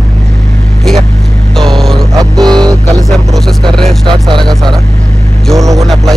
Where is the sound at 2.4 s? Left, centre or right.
Centre.